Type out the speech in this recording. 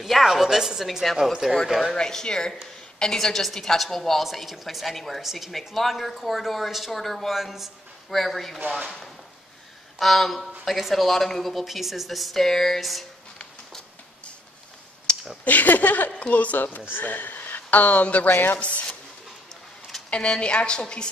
Yeah, well, this is an example of a corridor right here. And these are just detachable walls that you can place anywhere. So you can make longer corridors, shorter ones, wherever you want. Like I said, a lot of movable pieces, the stairs. Oh, close up. Missed that. The ramps. And then the actual pieces.